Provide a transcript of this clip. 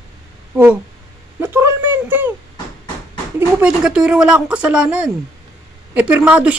Oh, naturalmente. Hindi mo pwedeng katuwiran wala akong kasalanan. Eh, pirmado siya.